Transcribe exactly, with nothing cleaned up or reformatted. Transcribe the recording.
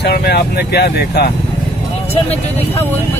में आपने क्या देखा? पिक्चर में जो देखा वो।